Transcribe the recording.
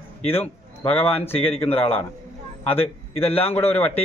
ഇതും ഭഗവാൻ സ്വീകരിക്കുന്ന ഒരാളാണ്. ഇതെല്ലാം കൂടെ ഒരു വട്ടി.